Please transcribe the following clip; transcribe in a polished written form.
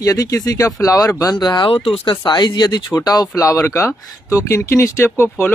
यदि किसी का फ्लावर बन रहा हो तो उसका साइज यदि छोटा हो फ्लावर का, तो किन किन स्टेप को फॉलो।